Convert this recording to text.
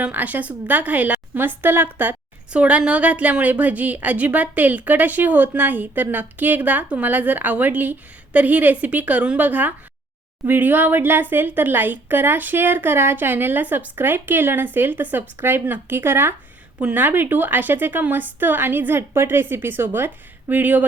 अशासुद्धा खायला मस्त लागतात. सोडा न घातल्यामुळे भजी अजिबात तेलकट अशी होत नाही. तर नक्की एकदा तुम्हाला जर आवडली तर ही रेसिपी करून बघा. व्हिडिओ आवडला असेल तर लाईक करा, शेअर करा. चॅनलला सबस्क्राईब केलं नसेल तर सबस्क्राईब नक्की करा. पुन्हा भेटू अशाच एका मस्त आणि झटपट रेसिपीसोबत. व्हिडिओ.